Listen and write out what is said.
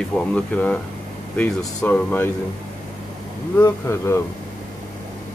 What I'm looking at. These are so amazing. Look at them.